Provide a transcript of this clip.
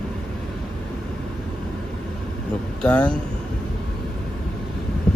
6단.